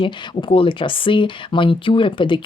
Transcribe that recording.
Уколи краси, манікюри, педикюри.